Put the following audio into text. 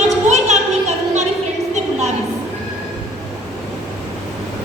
આજ કોઈ કામ નહીં કરું, હું મારી ફ્રેન્ડ્સને બોલાવીશ.